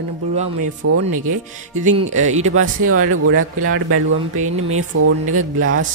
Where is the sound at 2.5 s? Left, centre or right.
Right.